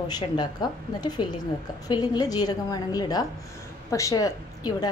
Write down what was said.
ദോശ ഉണ്ടാക്കുക, എന്നിട്ട് ഫില്ലിങ് വെക്കുക. ഫില്ലിങ്ങിൽ ജീരകം വേണമെങ്കിൽ ഇടാം, പക്ഷേ ഇവിടെ.